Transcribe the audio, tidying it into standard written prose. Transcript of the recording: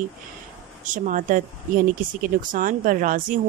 शमातत यानी किसी के नुकसान पर राज़ी।